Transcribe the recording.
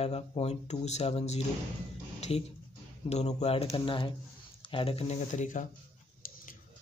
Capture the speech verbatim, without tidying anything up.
Point two seven zero, ठीक। दोनों को ऐड करना है। ऐड करने का तरीका।